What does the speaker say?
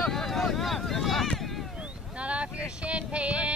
Not off your shin, Peyton.